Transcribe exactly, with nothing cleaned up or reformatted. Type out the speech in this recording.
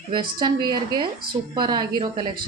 Western ವಿಯರ್ಗೆ super ಆಗಿರೋ collection.